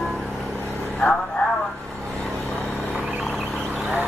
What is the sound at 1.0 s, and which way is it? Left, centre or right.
Vehicle, centre.